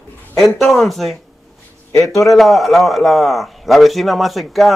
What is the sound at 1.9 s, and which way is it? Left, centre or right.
Speech, left.